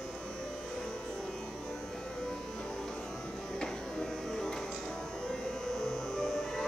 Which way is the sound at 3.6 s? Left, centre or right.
Centre.